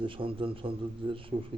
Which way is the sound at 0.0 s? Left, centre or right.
Centre.